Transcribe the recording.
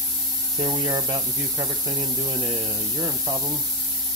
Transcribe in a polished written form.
Here we are about in View Carpet Cleaning doing a urine problem.